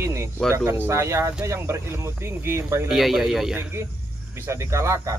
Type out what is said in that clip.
Ini, sedangkan saya aja yang berilmu tinggi, Mbah Hilal yang berilmu tinggi bisa dikalahkan.